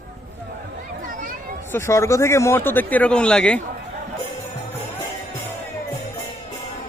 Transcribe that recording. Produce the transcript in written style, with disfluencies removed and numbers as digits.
তো স্বর্গ থেকে মর্ত দেখতে এরকম লাগে।